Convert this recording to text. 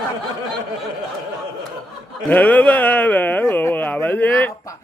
Apa sih?